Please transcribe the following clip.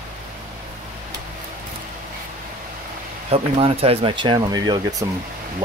Help me monetize my channel. Maybe I'll get some